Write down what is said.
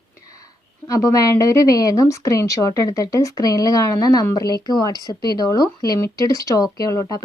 അപ്പോൾ വേണ്ടവർ വേഗം സ്ക്രീൻഷോട്ട് എടുത്തിട്ട് സ്ക്രീനിൽ കാണുന്ന നമ്പറിലേക്ക് വാട്സപ്പ് ചെയ്തോളൂ. ലിമിറ്റഡ് സ്റ്റോക്കേ ഉള്ളൂ കേട്ടോ.